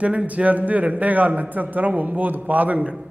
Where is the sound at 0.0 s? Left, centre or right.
Right.